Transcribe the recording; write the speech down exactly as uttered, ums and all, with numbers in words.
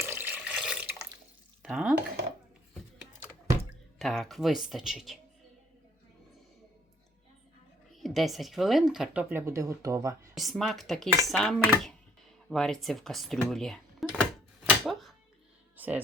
Так. Так, вистачить. І десять хвилин картопля буде готова. Смак такий самий вариться в кастрюлі. Пах. Все.